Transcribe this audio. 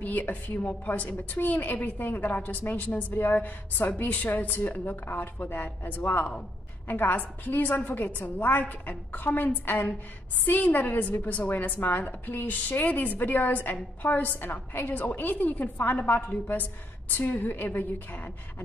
Be a few more posts in between everything that I've just mentioned in this video, so be sure to look out for that as well. And guys, please don't forget to like and comment, and seeing that it is Lupus Awareness Month, please share these videos and posts and our pages or anything you can find about lupus to whoever you can. And